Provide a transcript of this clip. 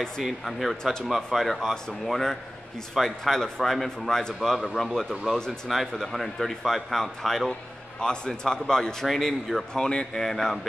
Scene. I'm here with Touch 'em Up fighter Austin Warner. He's fighting Tyler Freymann from Rise Above at Rumble at the Rosen tonight for the 135-pound title. Austin, talk about your training, your opponent, and